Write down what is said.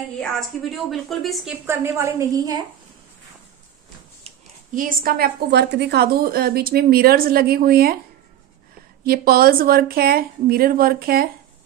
ये आज की वीडियो बिल्कुल भी स्किप करने वाली नहीं है। ये इसका मैं आपको वर्क दिखा दूं, बीच में मिरर्स लगे हुए हैं, ये पर्ल्स वर्क है, मिरर वर्क है।